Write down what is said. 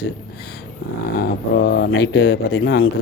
அப்புறம் நைட்டு பார்த்திங்கன்னா அங்கே.